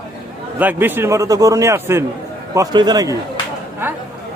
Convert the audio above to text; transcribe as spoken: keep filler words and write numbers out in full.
যাক, বৃষ্টির মধ্যে তো গরু নিয়ে আসছেন, কষ্ট হয়েছে নাকি? হ্যাঁ।